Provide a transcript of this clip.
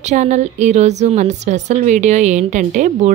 Channel. ఈరోజు మన special video ఏంటంటే.